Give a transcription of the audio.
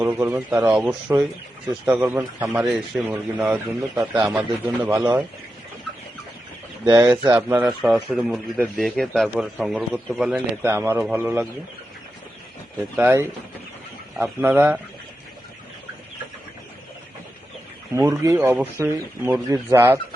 করবেন তারা অবশ্যই চেষ্টা করবেন খামারে এসে মুরগি নেওয়ার জন্য, তাতে আমাদের জন্য ভালো হয়। দেখা গেছে আপনারা সরাসরি মুরগিটা দেখে তারপরে সংগ্রহ করতে পারলেন, এতে আমারও ভালো লাগবে। তাই আপনারা মুরগি অবশ্যই মুরগির জাত।